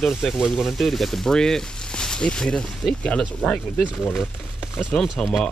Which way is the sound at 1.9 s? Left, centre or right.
Left.